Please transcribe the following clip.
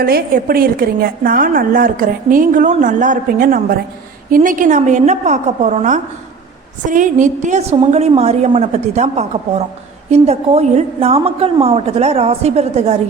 எப்படி இருக்கிறீங்க? நான் நல்லா இருக்கிறேன், நீங்களும் நல்லா இருப்பீங்கன்னு நம்புகிறேன். இன்றைக்கி நாம் என்ன பார்க்க போகிறோன்னா, ஸ்ரீ நித்திய சுமங்கலி மாரியம்மனை பற்றி தான் பார்க்க போகிறோம். இந்த கோயில் நாமக்கல் மாவட்டத்தில் ராசிபுரத்துக்கு அருகே.